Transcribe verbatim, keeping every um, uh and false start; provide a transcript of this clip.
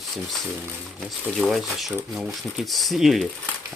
Цим всім. Я сподіваюся, що наушники цілі.